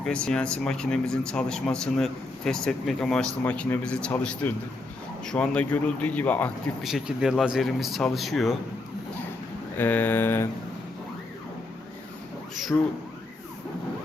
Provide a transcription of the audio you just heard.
Ve CNC makinemizin çalışmasını test etmek amaçlı makinemizi çalıştırdık. Şu anda görüldüğü gibi aktif bir şekilde lazerimiz çalışıyor. Şu